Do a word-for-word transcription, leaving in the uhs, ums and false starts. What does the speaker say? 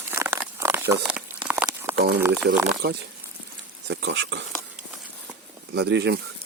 Зараз, поки воно буде все розмокати, це кашка. Надріжемо.